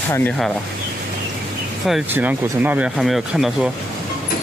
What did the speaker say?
太厉害了，在济南古城那边还没有看到说。